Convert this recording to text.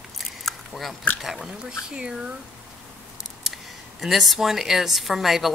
We're going to put that one over here. And this one is from Maybelline.